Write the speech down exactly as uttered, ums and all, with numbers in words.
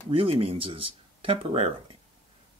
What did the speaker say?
Really means is temporarily.